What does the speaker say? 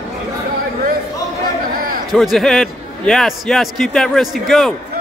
Towards the head. Yes, yes, keep that wrist and go.